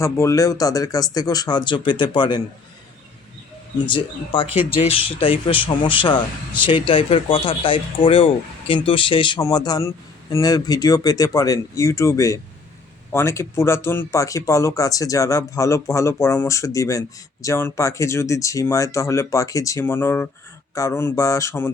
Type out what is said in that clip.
বললেও তাদের কাছ থেকেও সাহায্য পেতে পারেন। যে পাখির যেই টাইপের সমস্যা, সেই টাইপের কথা টাইপ করেও কিন্তু সেই সমাধানের ভিডিও পেতে পারেন ইউটিউবে। অনেকে পুরাতন পাখি পালক আছে যারা ভালো ভালো পরামর্শ দিবেন। যেমন পাখি যদি ঝিমায় তাহলে পাখি ঝিমানোর কারণ বা সমাধান।